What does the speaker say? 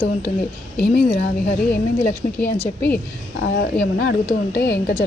ఉంటుంది. ఏమైందిరా విహారి, ఏమైంది లక్ష్మికి అని చెప్పి యమున అడుగుతూ ఉంటే ఇంకా.